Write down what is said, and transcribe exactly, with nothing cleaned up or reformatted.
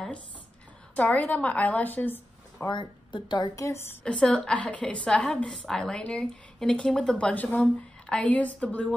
S. Sorry that my eyelashes aren't the darkest. So, okay, so I have this eyeliner and it came with a bunch of them. I used the blue one.